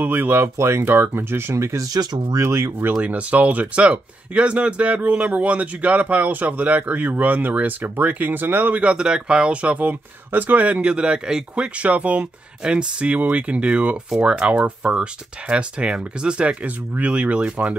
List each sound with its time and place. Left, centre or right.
0.0 s speech: right
1.9 s speech: right
2.4 s speech: right
2.8 s speech: right
8.9 s speech: centre; by 10.8 s right
10.8 s speech: centre